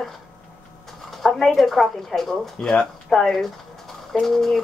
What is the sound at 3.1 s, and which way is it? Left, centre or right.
Speech, centre.